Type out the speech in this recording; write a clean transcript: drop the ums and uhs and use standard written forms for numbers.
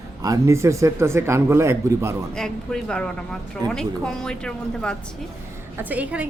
আর নিচের সেটটা আছে কানগোলা 1 ভরি 12 আনা। 1 ভরি 12 আনা মাত্র, অনেক কম ওয়েটের মধ্যে পাচ্ছি। আচ্ছা, এখানে।